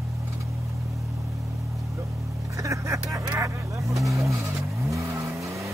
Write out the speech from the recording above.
לא.